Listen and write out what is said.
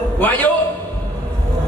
วายุ